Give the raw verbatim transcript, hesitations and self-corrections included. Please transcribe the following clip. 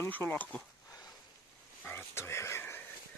Už ľahko. Ale to je.